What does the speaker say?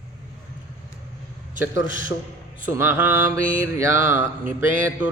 చతుర్షు సుమహావీర్యా.